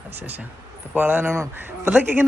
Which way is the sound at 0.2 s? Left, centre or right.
Centre.